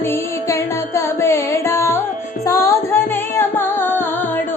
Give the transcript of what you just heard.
ನೀ ಕೆಣಕಬೇಡ, ಸಾಧನೆಯ ಮಾಡು.